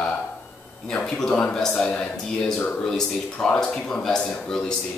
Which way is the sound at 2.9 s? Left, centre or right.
Centre.